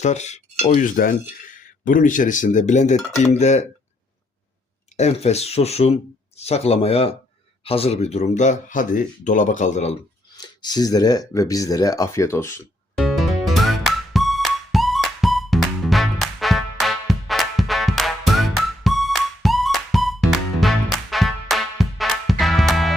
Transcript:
O yüzden bunun içerisinde blend ettiğimde enfes sosum saklamaya hazır bir durumda. Hadi dolaba kaldıralım. Sizlere ve bizlere afiyet olsun.